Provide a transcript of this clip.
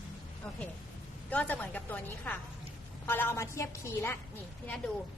โอเค ก็จะเหมือนกับตัวนี้ค่ะ พอเราเอามาเทียบคีย์แล้วนี่พี่นัทดู